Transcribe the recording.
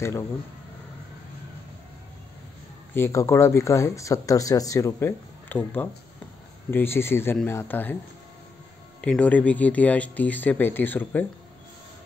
लोगों। ये ककोड़ा बिका है 70 से 80 रुपये थोक भाव, जो इसी सीज़न में आता है। टिंडोरी बिकी थी आज 30 से 35 रुपये।